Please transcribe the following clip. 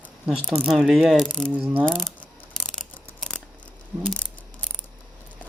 На что она влияет, я не знаю. Ну,